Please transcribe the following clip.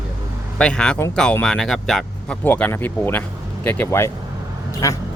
ไปหาของเก่ามานะครับ จากพักพวกกันนะพี่ปูนะแกเก็บไว้ อ่ะ